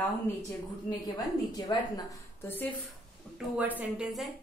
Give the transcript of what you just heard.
Down नीचे, घुटने के बल नीचे बैठना। तो सिर्फ 2 वर्ड सेंटेंस है।